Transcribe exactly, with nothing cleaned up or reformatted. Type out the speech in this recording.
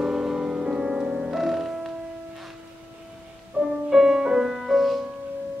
(no speech)